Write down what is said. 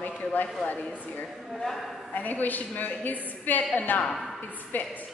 Make your life a lot easier. I think we should move. He's fit enough. He's fit.